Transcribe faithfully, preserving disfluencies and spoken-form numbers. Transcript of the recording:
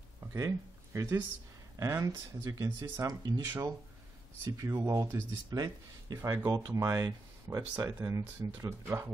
Okay, here it is, and as you can see, some initial C P U load is displayed. If I go to my website and introduce,